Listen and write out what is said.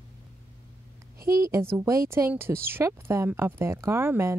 He is waiting to strip them of their garments.